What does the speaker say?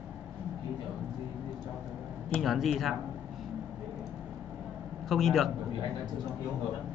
I nhỏ hơn gì thì cho. I nhỏ hơn gì sao? Không in được. Bởi vì anh đã chưa cho hợp.